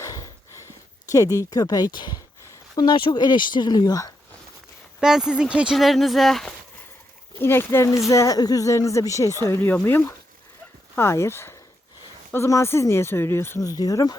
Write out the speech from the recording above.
Kedi, köpek. Bunlar çok eleştiriliyor. Ben sizin keçilerinize, ineklerinize, öküzlerinize bir şey söylüyor muyum? Hayır. O zaman siz niye söylüyorsunuz diyorum.